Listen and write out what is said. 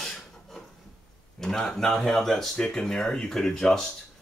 And not have that stick in there. You could adjust.